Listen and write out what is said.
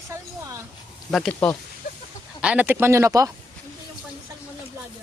Pandesal mo ah. Bakit po? Ay, natikman nyo na po? Hindi yung pandesal mo na vlogger.